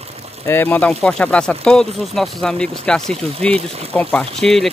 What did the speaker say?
Mandar um forte abraço a todos os nossos amigos que assistem os vídeos, que compartilham.